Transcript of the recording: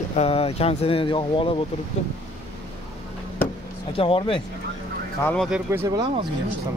Konditsioner yoqib olib o'tiribdi. Aka, hormang. Ma'lumot berib qo'ysak bo'ladimi ozgina?